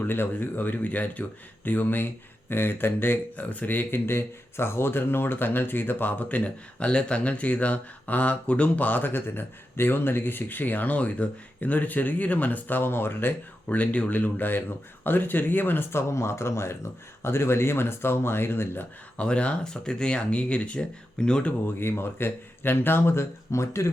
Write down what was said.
ഉള്ളിൽ അവർ വിചാരിച്ചു, ദൈവമേ, തന്റെ സിറിയക്കിന്റെ സഹോദരനോട് തങ്ങൾ ചെയ്ത പാപത്തിന്, അല്ലെ തങ്ങൾ ചെയ്ത ആ കൊടും പാതകത്തിന് ദൈവം നൽകിയ ശിക്ഷയാണോ ഇത് എന്നൊരു ചെറിയൊരു മനസ്താപം അവരുടെ ഉള്ളിന്റെ ഉള്ളിലുണ്ടായിരുന്നു. അതൊരു ചെറിയ മനസ്താപം മാത്രമായിരുന്നു, അതൊരു വലിയ മനസ്താപമായിരുന്നില്ല. അവരാ സത്യത്തെ അംഗീകരിച്ച് മുന്നോട്ട് പോവുകയും അവർക്ക് രണ്ടാമത് മറ്റൊരു